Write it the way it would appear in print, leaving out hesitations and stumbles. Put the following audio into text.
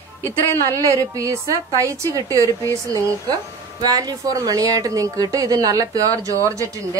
ഇത്രയും നല്ലൊരു പീസ് തയ്ച്ച് കിട്ടിയ ഒരു പീസ് നിങ്ങൾക്ക് വാല്യൂ ഫോർ മണിയായിട്ട് നിങ്ങൾക്ക് കിട്ടും. ഇത് നല്ല പ്യുവർ ജോർജറ്റിന്റെ.